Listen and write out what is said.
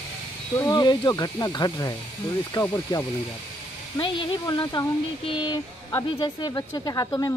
तो ये जो घटना घट रहा है, तो इसका ऊपर क्या बोलेंगे आप? मैं यही बोलना चाहूँगी कि अभी जैसे बच्चे के हाथों में।